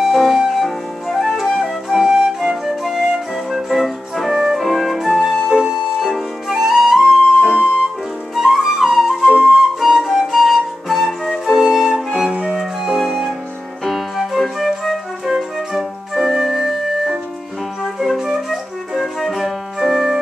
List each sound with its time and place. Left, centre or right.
0.0 s flute: centre
2.4 s music: centre
5.5 s music: centre
5.9 s flute: centre
7.3 s flute: centre
16.3 s music: centre
18.2 s music: centre
19.1 s music: centre
19.9 s organ: centre